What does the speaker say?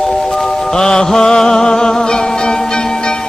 ఆహా.